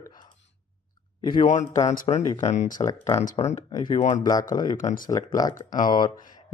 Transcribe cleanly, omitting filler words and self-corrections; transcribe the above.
If you want transparent, you can select transparent. If you want black color, you can select black, or